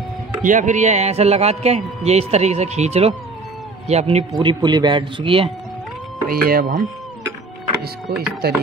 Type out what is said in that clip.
या फिर ये ऐसे लगा के ये इस तरीके से खींच लो, ये अपनी पूरी पुली बैठ चुकी है। तो ये अब हम इसको इस तरीके।